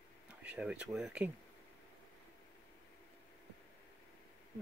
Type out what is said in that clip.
So it's working.